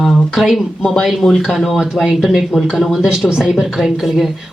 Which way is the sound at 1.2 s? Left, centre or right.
Centre.